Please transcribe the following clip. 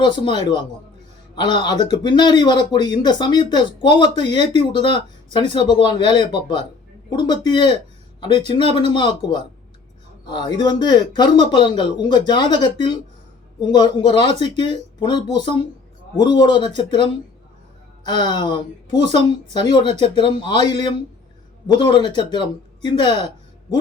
சந்தோஷமாக ஆயிடுவாங்க. ஆனால் அதுக்கு பின்னாடி வரக்கூடிய இந்த சமயத்தை கோபத்தை ஏற்றி விட்டு தான் சனீஸ்வர பகவான் வேலையை பார்ப்பார். குடும்பத்தையே அப்படியே சின்ன பின்னமாக ஆக்குவார். இது வந்து கர்ம பலன்கள். உங்கள் ஜாதகத்தில் உங்கள் ராசிக்கு புனர்பூசம் குருவோட நட்சத்திரம், பூசம் சனியோட நட்சத்திரம், ஆயில்யம் புதனோட நட்சத்திரம். இந்த குரு